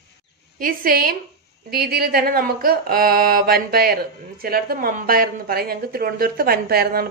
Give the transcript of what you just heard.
ഈ സെയിം രീതിയിൽ തന്നെ നമുക്ക് വൻപയർ, ചിലടത്ത് മമ്പയർ എന്ന് പറയും, ഞങ്ങൾക്ക് തിരുവനന്തപുരത്ത് വൻപയർ എന്നാണ്.